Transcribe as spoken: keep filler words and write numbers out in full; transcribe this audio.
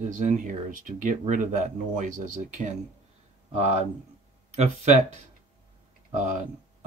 Is in here is to get rid of that noise, as it can uh, affect uh,